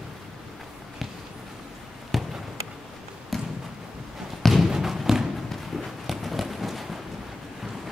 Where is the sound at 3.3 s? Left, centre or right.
Centre.